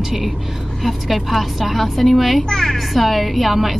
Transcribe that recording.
I have to go past our house anyway, so yeah, I might as